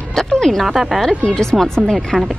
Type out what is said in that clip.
Definitely not that bad if you just want something to kind of